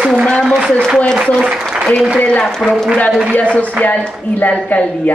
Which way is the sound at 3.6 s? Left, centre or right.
Left.